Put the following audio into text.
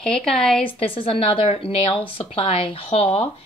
Hey guys, this is another nail supply haul.